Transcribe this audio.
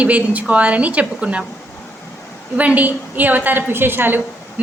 నివేదించుకోవాలని చెప్పుకున్నాం. ఇవండి ఈ అవతార విశేషాలు.